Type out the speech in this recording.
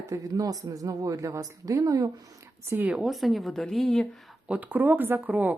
Відносини з новою для вас людиною цієї осені, водолії, от крок за кроком.